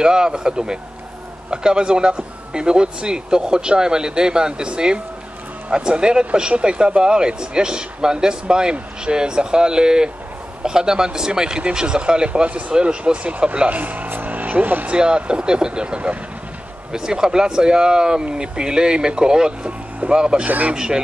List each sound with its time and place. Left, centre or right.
0.0 s speech: centre
13.7 s speech: right
14.2 s vehicle: right
14.9 s speech: right
16.9 s speech: centre
20.4 s speech: right
20.7 s speech: centre